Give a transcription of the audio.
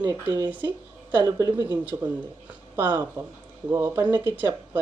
నెట్టివేసి తలుపులు బిగించుకుంది. పాపం గోపన్నకి చెప్ప.